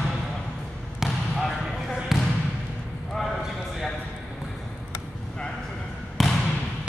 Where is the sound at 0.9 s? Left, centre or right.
Centre.